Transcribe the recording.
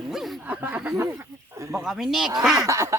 บอกเอาไม่แน่ค่ะ